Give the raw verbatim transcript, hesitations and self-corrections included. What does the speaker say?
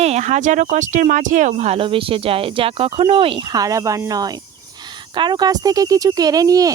হাজারো কষ্টের মাঝেও ভালোবেসে যায়, যা কখনোই হারাবার নয়। কারো কাছ থেকে কিছু কেড়ে নিয়ে।